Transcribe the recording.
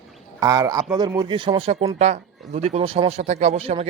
আর আপনাদের মুরগির সমস্যা কোনটা, যদি কোনো সমস্যা থাকে অবশ্যই আমাকে।